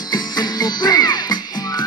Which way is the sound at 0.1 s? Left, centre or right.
Left.